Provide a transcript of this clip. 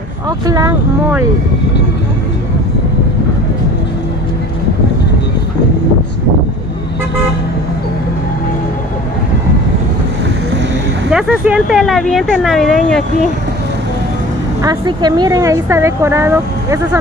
Oakland Mall. Ya se siente el ambiente navideño aquí. Así que miren, ahí está decorado. Esos son